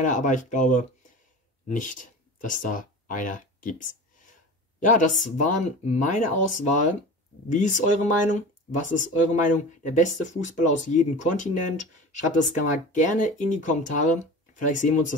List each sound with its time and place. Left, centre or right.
0.0 s speech: left